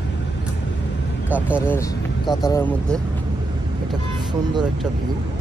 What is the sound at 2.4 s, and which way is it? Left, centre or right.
Speech, centre.